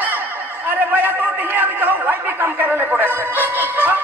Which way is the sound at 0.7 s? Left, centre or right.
Right.